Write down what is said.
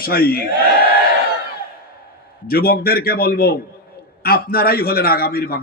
ব্যবসায়ী। যুবকদেরকে বলবো, আপনারাই হলেন আগামীর।